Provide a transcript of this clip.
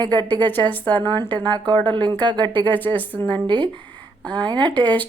గట్టిగా చేస్తాను అంటే నా కోడలు ఇంకా గట్టిగా చేస్తుందండి. అయినా టేస్ట్.